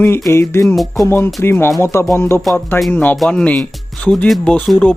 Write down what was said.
এই দিন মুখ্যমন্ত্রী মমতা বন্দ্যোপাধ্যায় নবান্নে সুজিত বসুর।